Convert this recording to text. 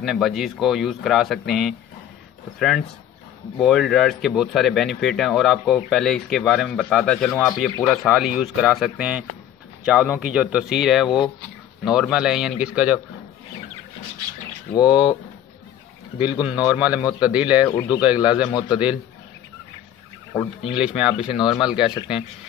अपने बजीज़ को यूज़ करा सकते हैं। तो friends, boiled rice के बहुत सारे बेनिफिट हैं और आपको पहले इसके बारे में बताता चलूँ, आप ये पूरा साल ही यूज़ करा सकते हैं। चावलों की जो तसीर है वो नॉर्मल है, यानी कि इसका जो वो बिल्कुल नॉर्मल है, मुतदिल है। उर्दू का एक लफ्ज़ है मुतदिल, और इंग्लिश में आप इसे नॉर्मल कह सकते हैं।